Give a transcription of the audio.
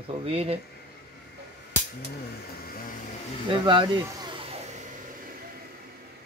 Số vi đấy. Đi vào đi.